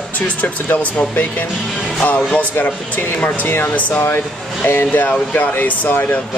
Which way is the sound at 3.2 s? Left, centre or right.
Left.